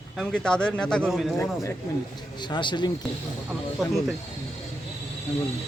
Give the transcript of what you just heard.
এমনকি তাদের নেতাকর্মীরা। এক মিনিট, শাহ সেলিম কি? প্রথম থেকে। হ্যাঁ, বলুন।